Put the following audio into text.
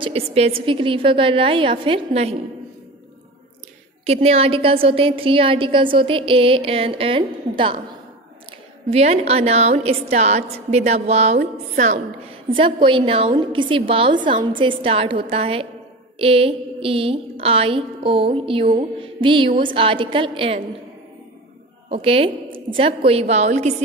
Specific refer कर रहा है या फिर नहीं। कितने आर्टिकल्स होते हैं? 3 आर्टिकल्स होते हैं, a, an and the. When a noun starts with a vowel sound, जब कोई नाउन किसी वाउल साउंड से स्टार्ट होता है, A, E, I, O, U, we use article an. Okay, जब कोई वाउल किसी